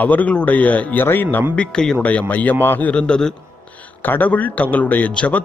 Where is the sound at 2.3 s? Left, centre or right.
Centre.